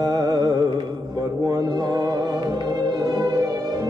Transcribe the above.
But one heart.